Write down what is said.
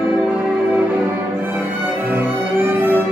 (no speech)